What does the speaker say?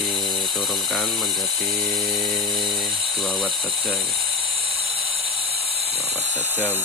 Diturunkan menjadi 2 watt saja ini. 2 watt saja.